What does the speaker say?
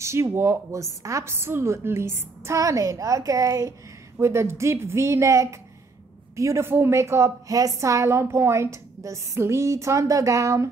She wore was absolutely stunning, okay? With the deep V-neck, beautiful makeup, hairstyle on point, the slit on the gown.